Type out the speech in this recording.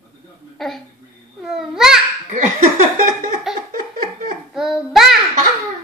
Baba.